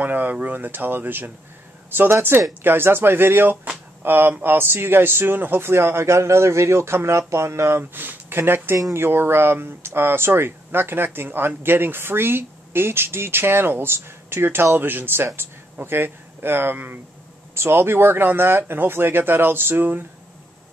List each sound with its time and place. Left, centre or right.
0.0 s a man's voice: right
7.9 s speech: right
17.6 s speech: right